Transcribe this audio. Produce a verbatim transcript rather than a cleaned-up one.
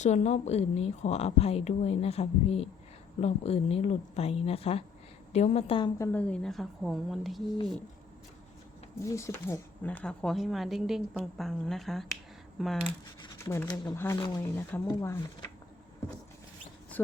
ส่วนรอบอื่นนี้ขออภัยด้วยนะคะพี่ๆรอบอื่นนี้หลุดไปนะคะ เดี๋ยวมาตามกันเลยนะคะของวันที่ ยี่สิบหก นะคะ ขอให้มาเด้งๆ ปังๆนะคะ มาเหมือนกันกับฮานอยนะคะ เมื่อวาน